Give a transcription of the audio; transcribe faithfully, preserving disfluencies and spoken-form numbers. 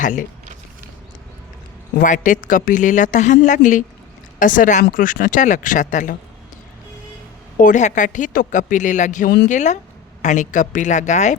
झाले. वाटेत कपिलेला तहान लागली असं रामकृष्णाच्या लक्षात आलं. ओढ्याकाठी तो कपिलेला घेऊन गेला आणि कपिला गाय.